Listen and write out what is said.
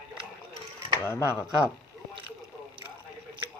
อร่อยมากครับ